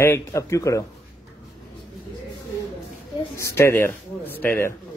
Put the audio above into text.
अब क्यों खड़े हो? Stay there, stay there.